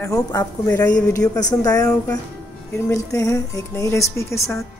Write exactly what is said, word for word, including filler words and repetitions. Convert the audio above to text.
I hope आपको मेरा ये वीडियो पसंद आया होगा। फिर मिलते हैं एक नई रेसिपी के साथ।